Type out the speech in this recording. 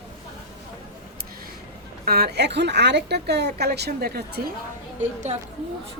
আর এখন আরেকটা কালেকশন দেখাচ্ছি, এইটা খুব।